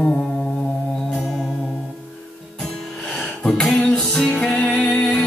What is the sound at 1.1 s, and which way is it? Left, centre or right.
Music, centre.